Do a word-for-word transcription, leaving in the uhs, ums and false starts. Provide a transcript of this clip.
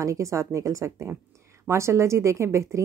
के साथ निकल सकते हैं। माशाल्लाह जी देखें बेहतरीन।